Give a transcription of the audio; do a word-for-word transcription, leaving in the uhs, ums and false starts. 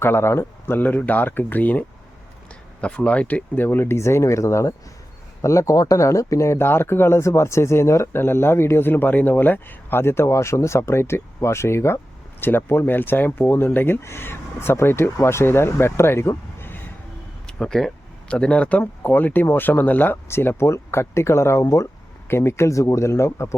കളറാണ്. നല്ലൊരു dark green, ഫുള്ളായിട്ട് ഇതേപോലെ ഡിസൈൻ വരുന്നതാണ്. നല്ല കോട്ടൺ ആണ്. പിന്നെ dark colours purchase ചെയ്യുന്നവർ ഞാൻ എല്ലാ വീഡിയോസിലും പറയുന്ന പോലെ ആദ്യത്തെ വാഷ് ഒന്ന് സെപ്പറേറ്റ് വാഷ് ചെയ്യുക. ചിലപ്പോൾ മേൽച്ചായം പോകുന്നുണ്ടെങ്കിൽ സെപ്പറേറ്റ് വാഷ് ചെയ്താൽ ബെറ്റർ ആയിരിക്കും. ഓക്കെ, അതിനർത്ഥം ക്വാളിറ്റി മോശമെന്നല്ല, ചിലപ്പോൾ കട്ടി കളറാകുമ്പോൾ കെമിക്കൽസ് കൂടുതലുണ്ടാവും. അപ്പോൾ.